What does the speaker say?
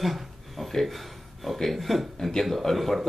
Ok, entiendo. Abre la puerta.